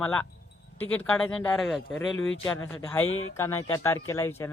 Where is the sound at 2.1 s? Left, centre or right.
Left.